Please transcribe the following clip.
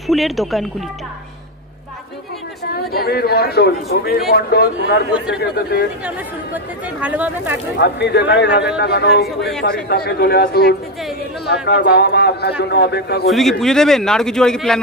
ফুলের দোকানগুলিতে। সমীর মন্ডল সোনারপুর থেকে এসেছেন। আমরা শুরু করতে চাই ভালোভাবে কাটুক। আপনি যেখানে যাবেন না কেন পুলিশ ফাঁড়ির সামনে চলে আসুন, আপনার বাবা মা আপনার জন্য অপেক্ষা করছে। শুধু কি পুজো দেবেন না আর কিছু আর কি প্ল্যান?